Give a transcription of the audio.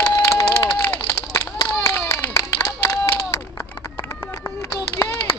Les pompiers.